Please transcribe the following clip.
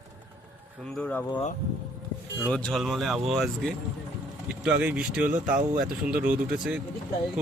সুন্দর আবহাওয়া, রোদ ঝলমলে আবহাওয়া। আজকে একটু আগেই বৃষ্টি হলো, তাও এত সুন্দর রোদ উঠেছে। খুব।